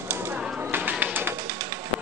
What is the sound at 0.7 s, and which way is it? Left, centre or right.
Bird, right.